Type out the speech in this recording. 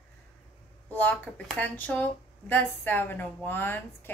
Blocker potential, the Seven of Wands.